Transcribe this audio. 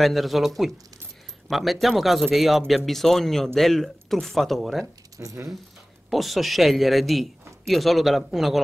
Prendere solo qui. Ma mettiamo caso che io abbia bisogno del truffatore, posso scegliere di, io solo dalla una colonna.